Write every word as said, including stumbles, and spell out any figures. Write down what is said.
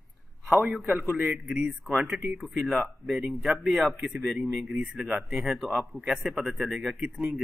How you calculate grease quantity to fill a bearing? जब भी आप किसी बेरिंग में ग्रीस लगाते हैं तो आपको कैसे पता चलेगा कितनी।